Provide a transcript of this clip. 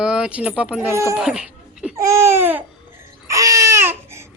చిన్న పాపను తోలుకపోలే.